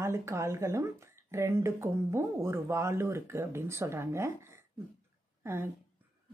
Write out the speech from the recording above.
4 கால்களும் 2 கொம்பும் ஒரு வாலும் இருக்குது அப்படின்னு சொல்கிறாங்க.